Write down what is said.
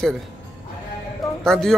ཟེར། ད་འདི་ཡོད།